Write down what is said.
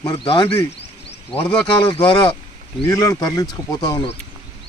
మరి దాన్ని వరద కాలం ద్వారా నీళ్లను తరలించుకుపోతా ఉన్నారు.